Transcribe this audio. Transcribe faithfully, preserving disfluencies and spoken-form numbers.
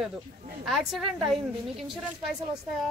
Accident అయింది, మీకు insurance పైసలు వస్తాయా?